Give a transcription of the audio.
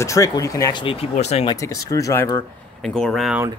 A trick where you can actually, people are saying like take a screwdriver and go around.